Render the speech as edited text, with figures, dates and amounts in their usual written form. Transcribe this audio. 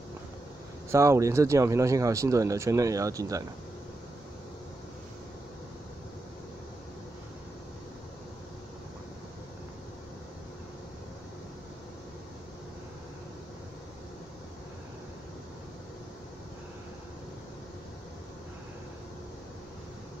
325联社进往屏东县考新左营的全能也要进站了。